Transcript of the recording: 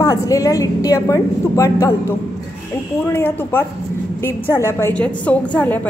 भाजलेल्या लिट्टी आपण तुपात घालतो आणि पूर्ण या तुपात डीप झाल्या पाहिजेत, सोक झाल्या पाहिजेत.